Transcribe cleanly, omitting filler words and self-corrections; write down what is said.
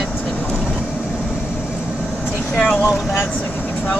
To take care of all of that so he can travel.